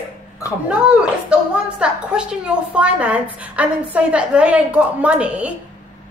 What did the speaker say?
Come on. No, it's the ones that question your finance and then say that they ain't got money.